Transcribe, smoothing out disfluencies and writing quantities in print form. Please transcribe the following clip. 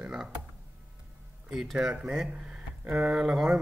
နော် a tag နဲ့အဲ၎င်း။